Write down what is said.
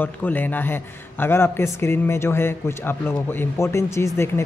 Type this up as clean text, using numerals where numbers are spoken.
को लेना है। अगर आपके स्क्रीन में जो है कुछ आप लोगों को इम्पोर्टेंट चीज़ देखने